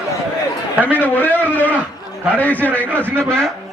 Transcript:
தம்பி, ஒரே ஒரு தடவை கடைசி எங்கடா சின்ன பையன்.